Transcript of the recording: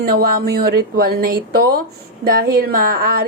Ginawa mo yung ritual na ito dahil maaari